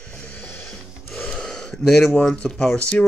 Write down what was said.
Negative 1 to the power 0